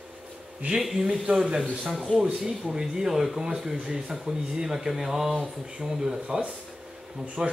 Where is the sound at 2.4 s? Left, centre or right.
Centre.